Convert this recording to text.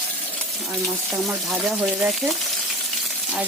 আর মাছটা আমার ভাজা হয়ে গেছে। আর